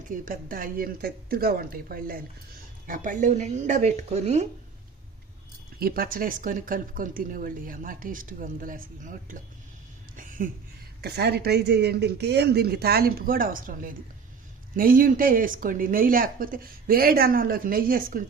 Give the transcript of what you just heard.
పెద్ద ఇంత ఎత్తుగా ఉంటాయి పళ్ళాలు. ఆ పళ్ళెం నిండా పెట్టుకొని ఈ పచ్చడి వేసుకొని కలుపుకొని తినేవాళ్ళు. ఏమా టేస్ట్గా ఉందో అసలు నోట్లో. ఒకసారి ట్రై చేయండి. ఇంకేం దీనికి తాలింపు కూడా అవసరం లేదు. నెయ్యి ఉంటే వేసుకోండి, నెయ్యి లేకపోతే వేడి అన్నంలోకి నెయ్యి వేసుకుంటే.